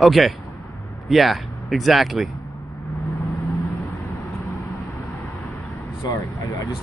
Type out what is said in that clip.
Okay. Yeah, exactly. Sorry, I just.